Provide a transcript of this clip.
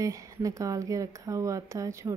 निकाल के रखा हुआ था।